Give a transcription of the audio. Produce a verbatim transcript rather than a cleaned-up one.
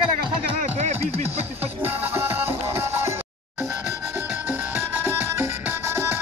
बीस बीस पच्चीस पच्चीस।